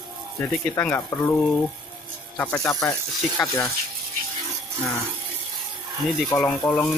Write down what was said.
Jadi kita nggak perlu capek-capek sikat ya. Nah, ini di kolong-kolong.